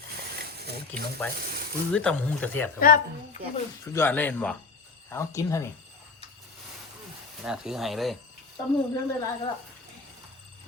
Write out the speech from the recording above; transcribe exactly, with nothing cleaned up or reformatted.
โอ้กินลงไปปื้อตำหุงจะเสียบ ครับ สุดยอดเลยเห็นบ่เอากินเท่านี้ น่าถือให้เลย ตำหูเรื่องได้หลายก็แล้ว